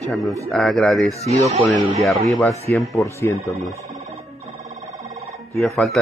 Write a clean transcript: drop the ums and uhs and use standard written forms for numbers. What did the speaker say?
Amigos, agradecido con el de arriba 100%, amigos. Todavía falta.